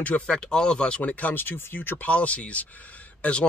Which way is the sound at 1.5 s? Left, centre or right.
Left.